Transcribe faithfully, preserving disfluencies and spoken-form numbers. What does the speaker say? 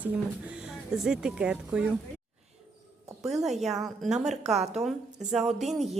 З етикеткою. Купила я на Меркато за один.